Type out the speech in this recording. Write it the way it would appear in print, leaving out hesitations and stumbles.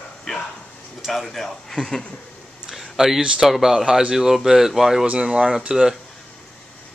Yeah, without a doubt. You just talk about Heisey a little bit, why he wasn't in the lineup today.